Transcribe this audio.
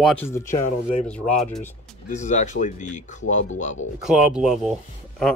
Watches the channel. His name is Rogers. This is actually the club level. Club level.